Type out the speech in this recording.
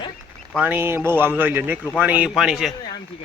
પાણી બહુ, આમ જોઈ લો, નીકળું પાણી પાણી છે.